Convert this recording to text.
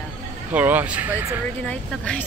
All right. But it's already night na, guys.